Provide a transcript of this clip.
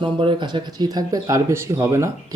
নম্বরের কাছাকাছিই থাকবে, তার বেশি হবে না।